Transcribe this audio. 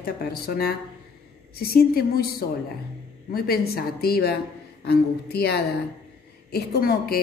Esta persona se siente muy sola, muy pensativa, angustiada. Es como que